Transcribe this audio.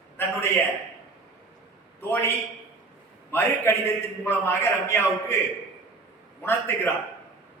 தன்னுடைய தோழி மறு கடிதத்தின் மூலமாக ரம்யாவுக்கு உணர்த்துகிறார்.